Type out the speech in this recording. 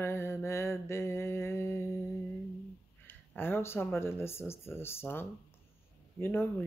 And a day. I hope somebody listens to the song. You know who.